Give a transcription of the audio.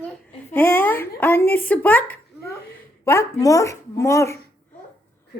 He, annesi bak. Bak mor mor.